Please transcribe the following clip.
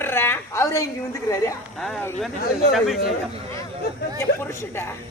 அவரே இங்க வந்துக்கிறாரு. என் புருஷன்டா.